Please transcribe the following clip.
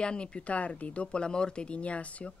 Anni più tardi, dopo la morte di Ignacio,